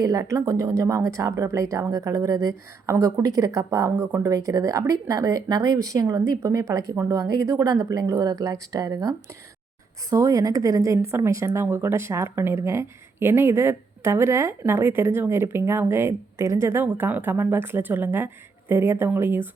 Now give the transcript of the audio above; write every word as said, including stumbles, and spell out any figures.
இல்லாட்டிலும் கொஞ்சம் கொஞ்சமாக அவங்க சாப்பிட்ற பிளேட்டை அவங்க கழுவுறது, அவங்க குடிக்கிற கப்பை அவங்க கொண்டு வைக்கிறது, அப்படி நிறைய நிறைய விஷயங்கள் வந்து இப்போவுமே பழக்கி கொண்டு வாங்க. இது கூட அந்த பிள்ளைங்களுக்கு ஒரு ரிலாக்ஸ்டாக இருக்கும். ஸோ எனக்கு தெரிஞ்ச இன்ஃபர்மேஷன் தான் உங்கள் கூட ஷேர் பண்ணியிருக்கேன். ஏன்னா இதை தவிர நிறைய தெரிஞ்சவங்க இருப்பீங்க. அவங்க தெரிஞ்சதை உங்கள் க கமெண்ட் பாக்ஸில் சொல்லுங்கள். தெரியாதவங்களும் யூஸ்.